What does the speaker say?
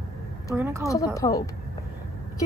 We're gonna call the Pope.